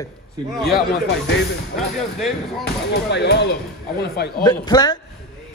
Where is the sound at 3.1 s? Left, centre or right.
Left.